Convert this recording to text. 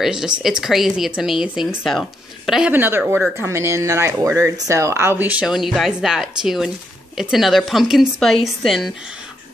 It's crazy. It's amazing. So, but I have another order coming in that I ordered, so I'll be showing you guys that too. And it's another pumpkin spice, and